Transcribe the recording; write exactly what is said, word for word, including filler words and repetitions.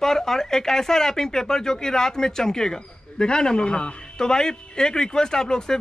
और एक ऐसा रैपिंग पेपर जो कि रात में चमकेगा, देखा है ना हम लोग ने। हाँ। तो भाई एक रिक्वेस्ट आप लोग से।